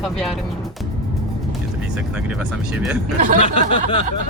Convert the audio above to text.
Kawiarni. Kiedy Lisek nagrywa sam siebie.